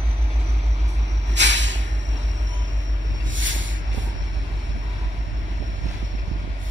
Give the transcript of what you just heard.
(no speech)